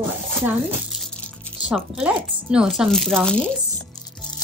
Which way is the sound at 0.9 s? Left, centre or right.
Centre.